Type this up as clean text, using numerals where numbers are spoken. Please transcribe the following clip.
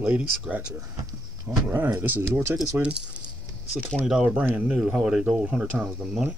Lady Scratcher. All right, this is your ticket, sweetie. It's a $20 brand new Holiday Gold, 100 times the money.